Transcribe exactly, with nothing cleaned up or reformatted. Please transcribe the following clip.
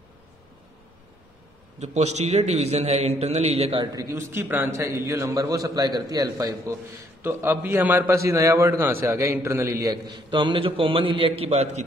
जो posterior division है internal iliac artery की, उसकी ब्रांच है इलियो लंबर, वो सप्लाई करती है एल फाइव को। तो अब ये हमारे पास ये नया वर्ड कहाँ से आ गया, इंटरनल इलियक। तो हमने जो कॉमन इलियक की बात की।